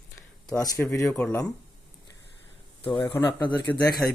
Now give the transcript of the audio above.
তো আজকে ভিডিও করলাম। তো এখন আপনাদেরকে দেখাই।